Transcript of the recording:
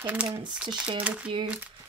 Pendants to share with you.